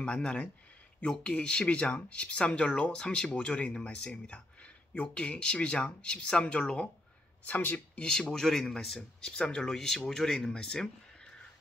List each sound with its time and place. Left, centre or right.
0.0 s speech: left
7.4 s speech: left
8.0 s speech: centre
9.2 s speech: centre